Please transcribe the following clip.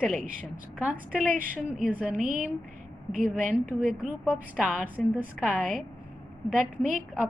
Constellation. So constellation is a name given to a group of stars in the sky that make up